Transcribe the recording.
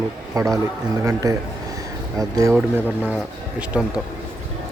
పడాలి, ఎందుకంటే ఆ దేవుడి మీద ఉన్న ఇష్టంతో.